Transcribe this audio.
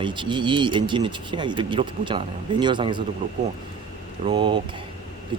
이 엔진이 특히나 이렇게 보진 않아요. 매뉴얼상에서도 그렇고 이렇게.